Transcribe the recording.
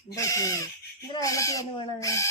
എന്താ പറ്റി? എന്തിനാ വെള്ളത്തിൽ വന്ന് വീണത്?